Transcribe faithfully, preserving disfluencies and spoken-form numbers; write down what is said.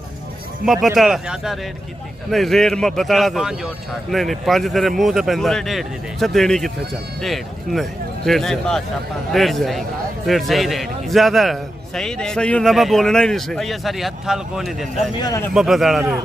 ਮੁਹੱਬਤ ਵਾਲਾ। ਜ਼ਿਆਦਾ ਰੇਟ ਕੀਤੀ। ਨਹੀਂ, ਰੇਟ ਮੁਹੱਬਤ ਵਾਲਾ ਦੇ। ਪੰਜ ਹੋਰ ਛੱਡ। ਨਹੀਂ ਨਹੀਂ, ਪੰਜ ਤੇਰੇ ਮੂੰਹ ਤੇ ਪੈਂਦਾ। ਪੂਰੇ ਡੇਢ ਦੀ ਦੇ। ਅੱਛਾ, ਦੇਣੀ ਕਿੱਥੇ? ਚੱਲ। ਡੇਢ ਦੀ। ਨਹੀਂ, ਰੇਟ ਜ਼ਿਆਦਾ। ਨਹੀਂ, ਬਸ ਆਪਾਂ ਰੇਟ ਜ਼ਿਆਦਾ, ਰੇਟ ਸਹੀ ਰੇਟ ਕੀ। ਜ਼ਿਆਦਾ ਹੈ। ਸਹੀ ਰੇਟ। ਸਹੀ ਹੁੰਦਾ, ਮੈਂ ਬੋਲਣਾ ਹੀ ਨਹੀਂ ਸਹੀ। ਇਹ ਸਾਰੀ ਹੱਥ ਹਲ ਕੋਈ ਨਹੀਂ ਦਿੰਦਾ। ਮੁਹੱਬਤ ਵਾਲਾ ਰੇਟ।